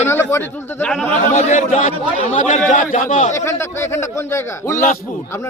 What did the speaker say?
Body তুলতে দেবেন না। আমাদের যা যাবার। এখানটা কোন জায়গা? উল্লাসপুর। আপনার।